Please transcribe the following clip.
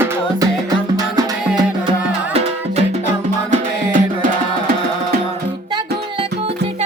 కోసే అమ్మను నేనురా, చెట్టమ్మను నేనురా. చిట్టగుళ్ళకు.